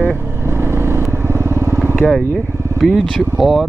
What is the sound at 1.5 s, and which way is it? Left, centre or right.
Vehicle, right.